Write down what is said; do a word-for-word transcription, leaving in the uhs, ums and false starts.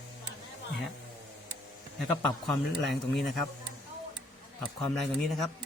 นะฮะ แล้วก็ปรับความแรงตรงนี้นะครับ ปรับความแรงตรงนี้นะครับ